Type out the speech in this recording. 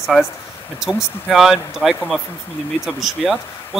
Das heißt, mit Tungstenperlen in 3,5 mm beschwert.